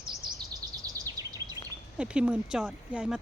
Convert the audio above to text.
ให้พี่หมื่นจอดยายมา